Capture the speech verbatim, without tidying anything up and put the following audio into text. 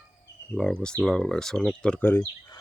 লাউ গাছ লাউ লাগছে, অনেক তরকারি।